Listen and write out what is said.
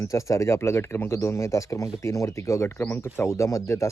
यांचा सर्जा आपला गट क्रमांक 2 मध्ये तास क्रमांक 3 वरती किंवा गट क्रमांक 14 मध्ये तास.